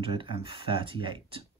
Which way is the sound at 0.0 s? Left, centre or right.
Centre.